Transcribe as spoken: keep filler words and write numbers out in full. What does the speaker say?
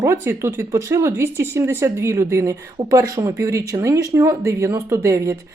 Році тут відпочило двісті сімдесят дві людини, у першому півріччі нинішнього – дев'яносто дев'ять.